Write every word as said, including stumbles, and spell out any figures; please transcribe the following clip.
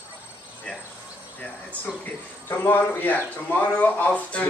Yeah, yeah, it's okay. Tomorrow, yeah, tomorrow after.